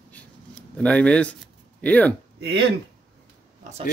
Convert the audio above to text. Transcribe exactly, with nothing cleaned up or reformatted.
The name is Ian. Ian. That's